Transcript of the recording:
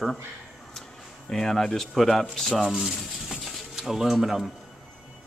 And I just put up some aluminum.